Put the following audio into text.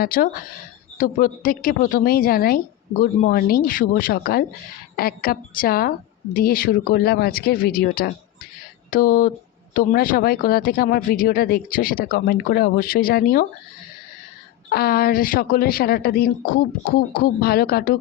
আছো। তো প্রত্যেককে প্রথমেই জানাই গুড মর্নিং, শুভ সকাল। এক কাপ চা দিয়ে শুরু করলাম আজকের ভিডিওটা। তো তোমরা সবাই কোথা থেকে আমার ভিডিওটা দেখছো সেটা কমেন্ট করে অবশ্যই জানিও। আর সকলের সারাটা দিন খুব খুব খুব ভালো কাটুক।